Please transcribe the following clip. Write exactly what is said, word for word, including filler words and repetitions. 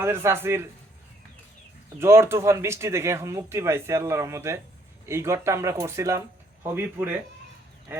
আমাদের চাষির ঝড় তুফান বৃষ্টি দেখে এখন মুক্তি পাইছে আল্লাহর রহমতে। এই ঘরটা আমরা করছিলাম হবিবপুরে।